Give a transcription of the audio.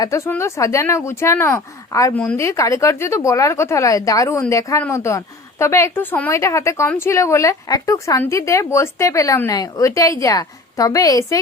এত সুন্দর সাজানো গুছানো, আর মন্দির কারুকার্য তো বলার কথা নয়, দারুণ দেখার মতন। তবে একটু সময়টা হাতে কম ছিল বলে একটু শান্তিতে বসতে পেলাম না, ওইটাই যা। তবে এসে।